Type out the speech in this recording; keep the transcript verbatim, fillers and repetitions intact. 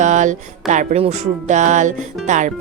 ডাল, তারপরে মুসুর ডাল, তারপর।